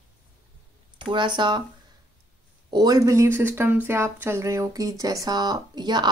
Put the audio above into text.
थोड़ा सा old belief system से आप चल रहे हो कि जैसा, या।